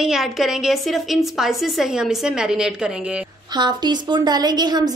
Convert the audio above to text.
नहीं ऐड करेंगे, सिर्फ इन स्पाइसेस से ही हम इसे मैरिनेट करेंगे। हाफ टी स्पून डालेंगे हम।